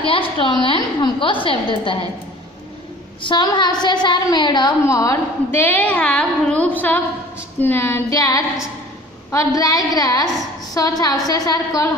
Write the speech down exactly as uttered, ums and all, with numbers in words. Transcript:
क्या strong and हमको safe देता है। Some houses are made of mud. They have roofs of thatch or dry grass. Such houses are called.